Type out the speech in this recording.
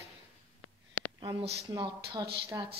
I must not touch that.